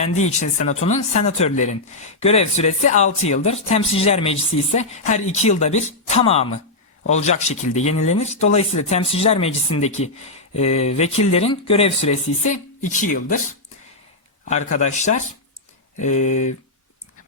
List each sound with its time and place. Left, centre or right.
0.0 s speech: centre
14.4 s speech: left